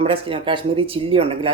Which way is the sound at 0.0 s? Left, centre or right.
Right.